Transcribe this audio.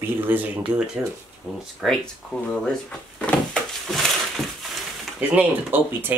Beat a lizard and do it too. I mean, it's great. It's a cool little lizard. His name's Opite.